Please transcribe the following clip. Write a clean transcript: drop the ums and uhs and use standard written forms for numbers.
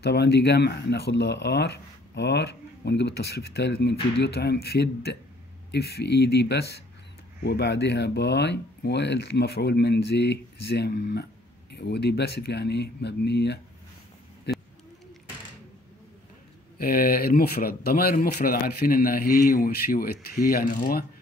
طبعا دي جمع، ناخد لها are are ونجيب التصريف الثالث من feed يطعم، fed، FED بس، وبعدها by والمفعول من they them، ودي passive يعني إيه؟ مبنية. المفرد، ضمائر المفرد عارفين انها he و she و it. he يعني هو.